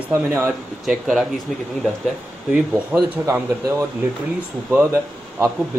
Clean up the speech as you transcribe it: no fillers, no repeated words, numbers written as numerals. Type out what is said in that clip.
था, मैंने आज चेक करा कि इसमें कितनी डस्ट है, तो ये बहुत अच्छा काम करता है और लिटरली सुपर्ब है। आपको।